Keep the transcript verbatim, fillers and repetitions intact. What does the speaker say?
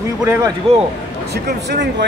구입을 해가지고 지금 쓰는 거에.